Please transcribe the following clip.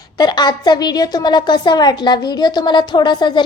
तर आजचा व्हिडिओ तुम्हाला कसा वाटला? व्हिडिओ तुम्हाला थोडासा जरी